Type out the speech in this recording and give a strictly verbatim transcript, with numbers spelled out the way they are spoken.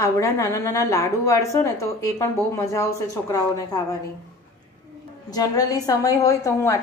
આવડા નાના નાના લાડુ વાળશો ને તો એ પણ બહુ મજા આવશે છોકરાઓને ખાવાની. જનરલી સમય હોય તો હું.